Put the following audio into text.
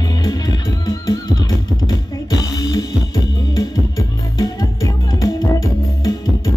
ใจ